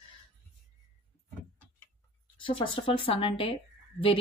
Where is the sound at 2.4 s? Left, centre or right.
Left.